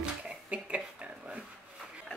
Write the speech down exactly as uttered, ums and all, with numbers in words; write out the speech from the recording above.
Okay, I think I found one. I